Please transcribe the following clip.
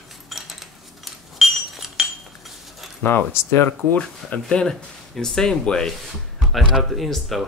Now it's there, good. And then in same way I have to install.